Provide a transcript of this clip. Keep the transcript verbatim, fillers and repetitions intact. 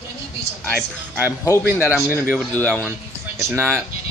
I, I'm hoping that I'm gonna be able to do that one. If not,